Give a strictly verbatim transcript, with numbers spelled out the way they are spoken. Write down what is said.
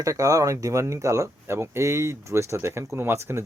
একটা কালার, অনেক demanding colour. এবং এই ড্রেসটা দেখেন, কোনো মাঝখানে।